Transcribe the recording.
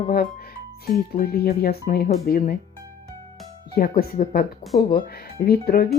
Цвіт леліяв ясної години. Якось випадково вітрові.